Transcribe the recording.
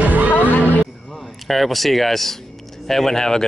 All right, we'll see you guys. Everyone have a good